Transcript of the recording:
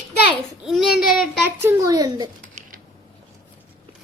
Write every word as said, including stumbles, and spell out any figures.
Guys, ഇനി എന്റെ ഒരു ടച്ചും കൂടി ഉണ്ട്.